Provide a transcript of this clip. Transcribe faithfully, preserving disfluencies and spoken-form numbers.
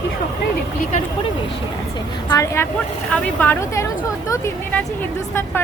সবটাই রেপ্লিকার উপরে বেশি আছে। আর এখন আমি বারো, তেরো, চোদ্দো তিন দিন আছি হিন্দুস্তান।